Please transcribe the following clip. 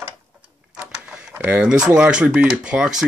And this will actually be epoxy